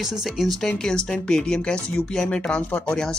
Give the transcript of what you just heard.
से इंस्टेंट के instant Paytm cash, UPI में ट्रांसफर और यहाँ।